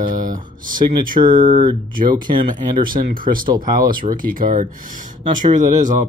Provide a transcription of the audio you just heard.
Signature Joachim Andersen Crystal Palace rookie card. Not sure who that is. I'll